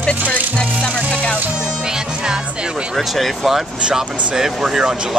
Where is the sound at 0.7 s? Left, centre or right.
Centre.